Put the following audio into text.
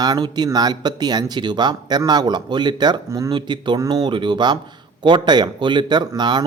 445 രൂപ. എറണാകുളം 1 ലിറ്റർ 390 രൂപ. കോട്ടയം 1 ലിറ്റർ.